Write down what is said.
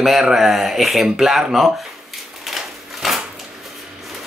Ejemplar, ¿no?